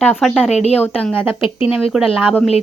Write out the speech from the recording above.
ఫటా ready అవుతాం కదా, పెట్టినవి కూడా లాభం.